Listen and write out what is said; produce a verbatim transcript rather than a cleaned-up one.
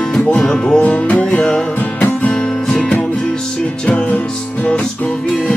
Wolna, wolna ja, cykam ty się czas laskowie.